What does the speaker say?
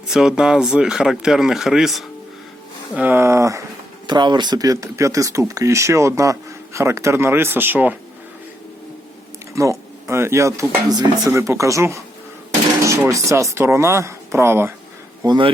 Це одна з характерних рис траверсу п'ятиступки. І ще одна характерна риса, що, ну, я тут звідси не покажу, що ось ця сторона права, вона.